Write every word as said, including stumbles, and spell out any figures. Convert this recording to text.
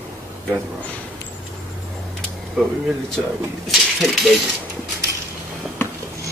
That's wrong. But we really try. We it's a tape, baby.